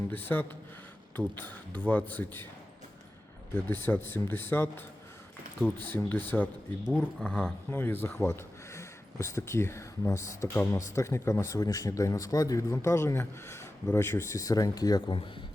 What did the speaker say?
70, тут 20, 50, 70, тут 70 і бур, ага, ну і захват. Ось така в нас техніка на сьогоднішній день на складі відвантаження. До речі, всі сіренькі, як вам?